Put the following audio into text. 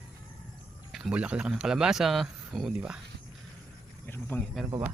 Bulaklak ng kalabasa. Oo, di ba? Meron pa ba?